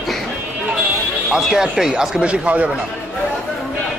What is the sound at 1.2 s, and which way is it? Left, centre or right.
Speech, centre.